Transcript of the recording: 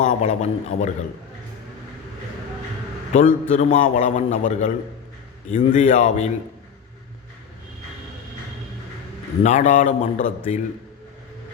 திருமாவளவன் அவர்கள். தொல் திருமாவளவன் அவர்கள் இந்தியாவில் நாடாளுமன்றத்தில்.